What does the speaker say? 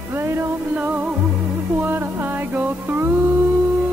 They don't know what I go through.